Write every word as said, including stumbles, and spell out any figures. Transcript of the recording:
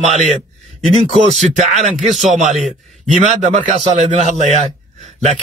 Soomaaliyeed, idinkoo sita calankii Soomaaliyeed yimaada, markaasaa laydinla hadlayaa.